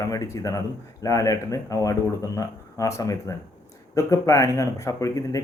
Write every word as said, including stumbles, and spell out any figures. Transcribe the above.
വേണ്ടി ചെയ്തതാണ്. അതും ലാലേട്ടന് അവാർഡ് കൊടുക്കുന്ന ആ സമയത്ത് തന്നെ. ഇതൊക്കെ പ്ലാനിങ് ആണ്. പക്ഷെ അപ്പോഴേക്കും ഇതിന്റെ.